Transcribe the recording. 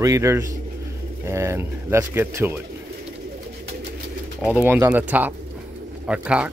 Breeders, and let's get to it. All the ones on the top are cock.